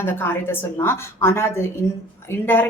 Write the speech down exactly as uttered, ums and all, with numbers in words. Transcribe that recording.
அந்த காரியத்தை சொல்லலாம். ஆனால் அது இன் இன்டைரக்ட்.